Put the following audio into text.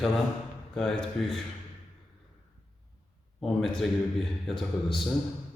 Alan gayet büyük. 10 metre gibi bir yatak odası.